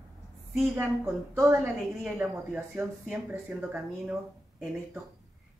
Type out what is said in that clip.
Sigan con toda la alegría y la motivación siempre haciendo camino en estos